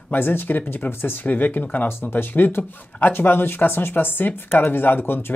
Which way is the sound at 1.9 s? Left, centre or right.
Left.